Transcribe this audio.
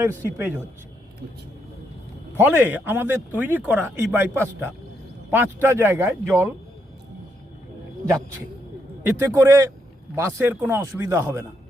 Seepage হচ্ছে। ফলে আমাদের তৈরি করা এই বাইপাসটা 5টা জায়গায় জল যাচ্ছে, এতে করে বাসের কোনো অসুবিধা হবে না।